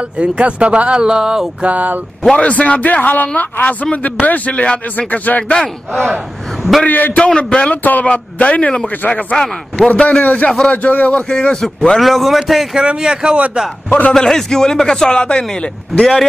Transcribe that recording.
Inkastaba allow kaal. War isin haddii xalanna caasimadda beesha lihaad isinka sheegtaan, baryaytowna beela todobaad Daynila maka sheegasaana. War Daynila Jacfaraa joogee, warka iga sug. War looguma tegi kara miyaa ka waddaa? Horta dalxiiskii weliba ka socdaa Dayniile.